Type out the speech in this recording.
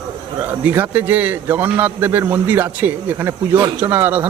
দীঘাতে যে জগন্নাথ দেবের মন্দির আছে, যেখানে পুজো অর্চনা আরাধনা।